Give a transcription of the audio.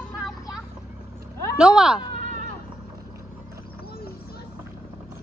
Noah.